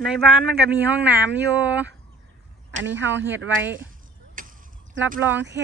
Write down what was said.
ໃນบ้ານມັນກໍມີຫ້ອງນ້ຳຢູ່. ອັນນີ້ເຮົາເຮັດໄວ້ຮັບຮອງແຂ